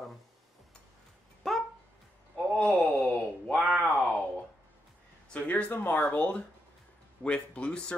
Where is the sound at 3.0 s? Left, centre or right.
Left.